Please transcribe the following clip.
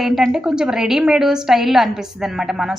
ఏంటంటే కొంచెం రెడీమేడ్ స్టైల్లో అనిపిస్తుంది అనమాట. మనం.